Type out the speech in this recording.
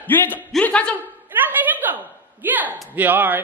You didn't touch him? And I let him go. Yeah. Yeah, all right.